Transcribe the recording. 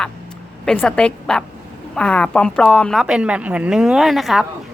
เป็นสเต็กแบบ ปลอมๆเนาะเป็นแบบเหมือนเนื้อนะครับ